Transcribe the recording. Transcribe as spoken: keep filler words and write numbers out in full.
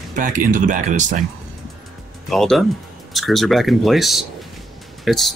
Back into the back of this thing. All done. Screws are back in place. It's